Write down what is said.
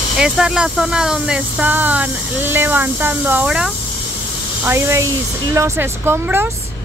Esta es la zona donde están levantando ahora. Ahí veis los escombros.